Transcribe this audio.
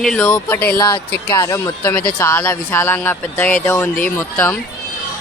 లోపల ఎలా చెక్కారో మొత్తం అయితే చాలా విశాలంగా పెద్దగా అయితే ఉంది మొత్తం.